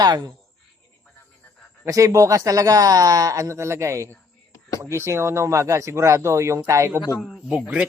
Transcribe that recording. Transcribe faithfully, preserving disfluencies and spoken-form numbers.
Lang. Kasi bukas talaga, ano talaga eh. Magising ako ng umaga, sigurado yung tayo ko bug, bugrit.